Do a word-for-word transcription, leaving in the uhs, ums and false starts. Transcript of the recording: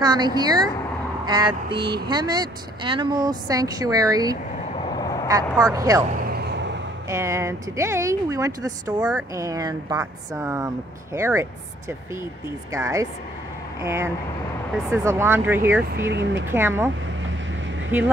Here at the Hemet Animal Sanctuary at Park Hill. And today we went to the store and bought some carrots to feed these guys. And this is Alondra here feeding the camel. He